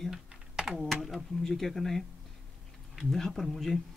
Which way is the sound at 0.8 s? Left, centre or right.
Centre.